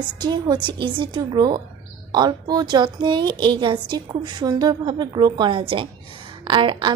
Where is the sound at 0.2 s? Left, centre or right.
Centre.